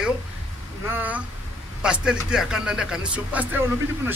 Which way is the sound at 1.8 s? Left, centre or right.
Centre.